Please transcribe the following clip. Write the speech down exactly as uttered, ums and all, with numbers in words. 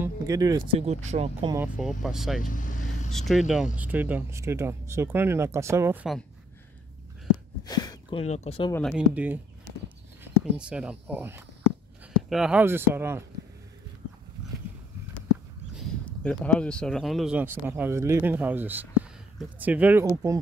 Get the still go through and come out for upper side. Straight down, straight down, straight down. So currently na cassava farm. Currently na cassava na in the inside and all. There are houses around. There are houses around. Those ones are houses, living houses. It's a very open.